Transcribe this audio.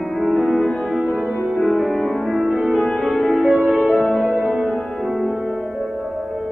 (no speech)